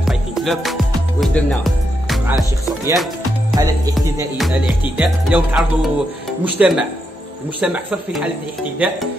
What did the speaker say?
Fighting Club. واش درنا مع الشيخ سفيان؟ حالة الاعتداء لو تعرضوا المجتمع أكثر في حالة الاعتداء.